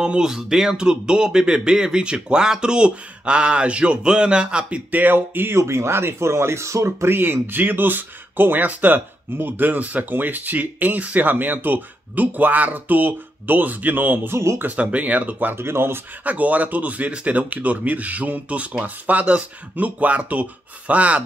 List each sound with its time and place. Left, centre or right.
0.0 s speech: centre
4.9 s speech: right
7.1 s speech: right
14.7 s speech: right
15.5 s speech: right
16.3 s speech: right